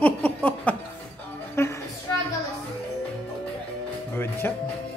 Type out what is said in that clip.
The struggle is real. Good job.